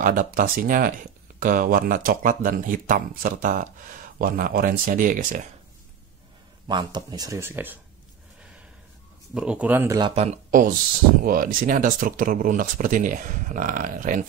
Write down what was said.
Adaptasinya ke warna coklat dan hitam serta warna orange-nya dia guys ya. Mantap nih serius guys. Berukuran 8 oz. Wah, di sini ada struktur berundak seperti ini ya. Nah,